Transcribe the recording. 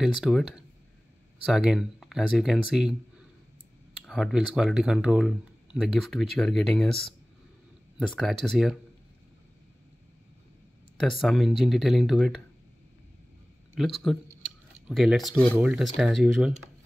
Details to it. So again, as you can see, Hot Wheels quality control, the gift which you are getting is the scratches here. There's some engine detailing to it. Looks good. Okay, let's do a roll test as usual.